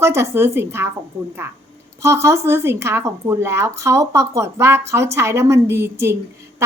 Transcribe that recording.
ก็จะซื้อสินค้าของคุณค่ะ พอเขาซื้อสินค้าของคุณแล้วเขาปรากฏว่าเขาใช้แล้วมันดีจริง